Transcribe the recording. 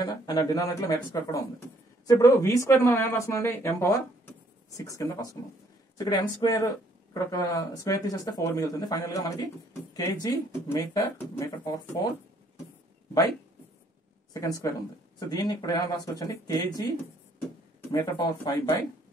And denominator లో metre square కూడా ఉంది. సో ఇప్పుడు వి స్క్వేర్ మనం ఏం రాసుకున్నాం? ఎం పవర్ 6 కింద రాసుకున్నాం. సో ఇక్కడ ఎం స్క్వేర్, ఇక్కడ ఒక స్క్వేర్ తీసేస్తే 4 మిగులుతుంది. ఫైనల్ గా మనకి kg meter meter power 4 by second square ఉంది. సో దీన్ని ఇప్పుడు ఎలా రాసుకోవచ్చు అండి? KG meter power 5 by